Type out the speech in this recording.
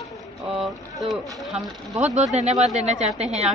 और तो हम बहुत बहुत धन्यवाद देना चाहते हैं।